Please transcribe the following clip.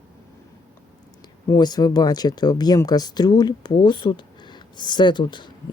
Ось ви бачите об'єм кастрюль, посуд, все тут.